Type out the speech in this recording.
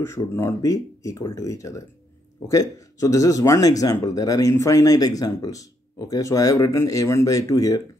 Should not be equal to each other. Okay, so this is one example. There are infinite examples. Okay, so I have written a1 by a2 here.